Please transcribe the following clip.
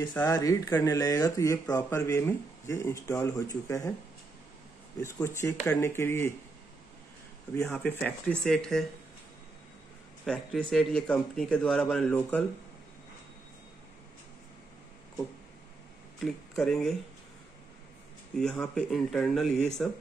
ये सारा रीड करने लगेगा तो ये प्रॉपर वे में ये इंस्टॉल हो चुका है। इसको चेक करने के लिए अब यहाँ पे फैक्ट्री सेट है, फैक्ट्री सेट ये कंपनी के द्वारा बना, लोकल को क्लिक करेंगे तो यहाँ पे इंटरनल ये सब।